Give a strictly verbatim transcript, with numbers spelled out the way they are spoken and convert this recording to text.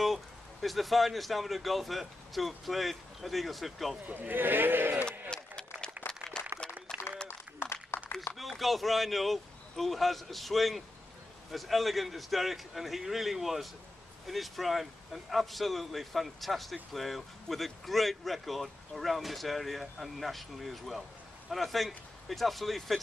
Is the finest amateur golfer to have played at Eaglesfield Golf Club. Yeah. There is, uh, there's no golfer I know who has a swing as elegant as Derek, and he really was, in his prime, an absolutely fantastic player with a great record around this area and nationally as well. And I think it's absolutely fitting.